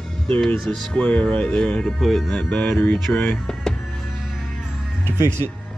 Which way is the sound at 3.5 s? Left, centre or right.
Left.